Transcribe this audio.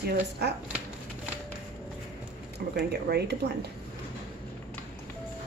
Seal this up, and we're going to get ready to blend.